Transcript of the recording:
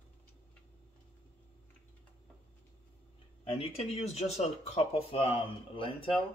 And you can use just a cup of lentil.